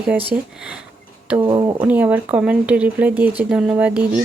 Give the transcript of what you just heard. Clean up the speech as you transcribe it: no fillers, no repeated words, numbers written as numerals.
আছে। তো উনি আবার কমেন্টে রিপ্লাই দিয়েছে, ধন্যবাদ দিদি।